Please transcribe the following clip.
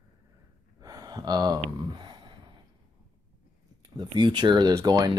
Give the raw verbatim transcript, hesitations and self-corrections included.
Um, the future, there's going